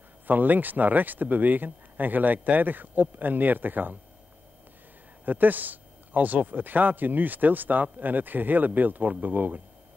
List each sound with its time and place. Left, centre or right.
0.3 s speech: right
5.2 s speech: right